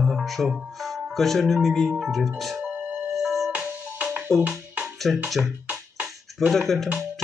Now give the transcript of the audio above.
Chaud, que je ne m'évite. Oh,